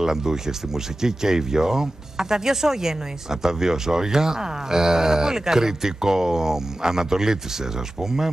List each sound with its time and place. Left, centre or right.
0.0 s speech: centre